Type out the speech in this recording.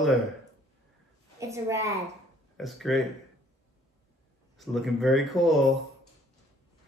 Color? It's red. That's great. It's looking very cool.